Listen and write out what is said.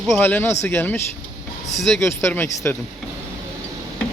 Bu hale nasıl gelmiş size göstermek istedim.